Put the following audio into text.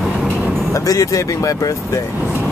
I'm videotaping my birthday.